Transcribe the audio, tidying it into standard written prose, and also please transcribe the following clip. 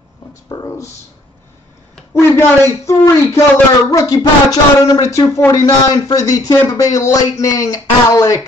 Alex Burrows. We've got a three-color rookie patch auto number 249 for the Tampa Bay Lightning, Alex